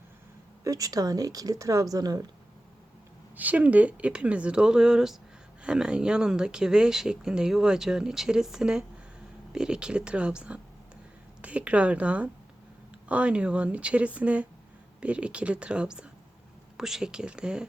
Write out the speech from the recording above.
3 tane ikili trabzan ördüm. Şimdi ipimizi doluyoruz. Hemen yanındaki V şeklinde yuvacığın içerisine bir ikili trabzan. Tekrardan aynı yuvanın içerisine bir ikili trabzan. Bu şekilde.